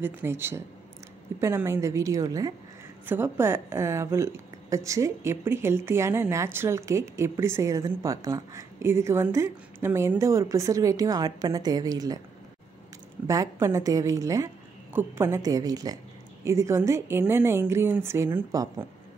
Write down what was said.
With nature. இப்போ நம்ம இந்த வீடியோவில் சிவப்பு அவல் வச்சு எப்படி ஹெல்த்தியான நேச்சுரல் கேக் எப்படி செய்கிறதுன்னு பார்க்கலாம். இதுக்கு வந்து நம்ம எந்த ஒரு ப்ரிசர்வேட்டிவும் ஆட் பண்ண தேவையில்லை, பேக் பண்ண தேவையில்லை, குக் பண்ண தேவையில்லை. இதுக்கு வந்து என்னென்ன இன்க்ரீடியன்ட்ஸ் வேணும்னு பார்ப்போம்.